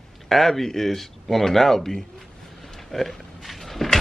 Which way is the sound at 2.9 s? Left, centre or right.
Centre.